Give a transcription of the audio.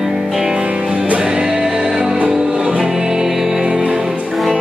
When the wind.